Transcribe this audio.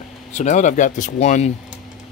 So now that I've got this one